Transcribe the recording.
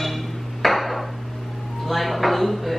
Light blue, but